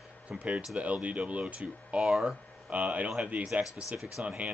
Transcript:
compared to the LD002R. I don't have the exact specifics on hand.